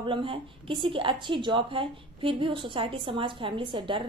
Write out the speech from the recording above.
है, किसी की अच्छी जॉब है, फिर भी वो सोसाइटी, समाज, फैमिली से डर।